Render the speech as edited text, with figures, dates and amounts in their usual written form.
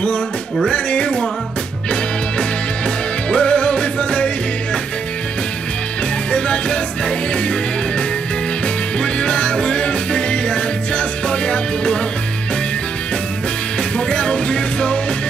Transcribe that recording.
Or anyone. Well, if I lay here, if I just lay here, would you lie with me and just forget the world? Forget what we're told.